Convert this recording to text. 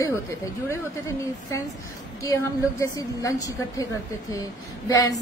होते थे। जुड़े होते थे इन सेंस कि हम लोग जैसे लंच इकट्ठे करते थे, वैन।